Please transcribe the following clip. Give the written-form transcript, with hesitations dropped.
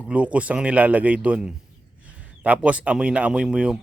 Glucose ang nilalagay doon. Tapos amoy na amoy mo yung